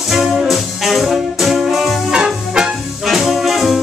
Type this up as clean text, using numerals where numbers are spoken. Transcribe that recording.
(no speech)